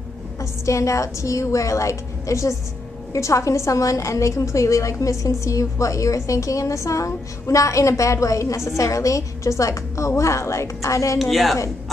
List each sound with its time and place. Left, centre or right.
0.4 s a woman's voice: left
11.1 s a woman's voice: centre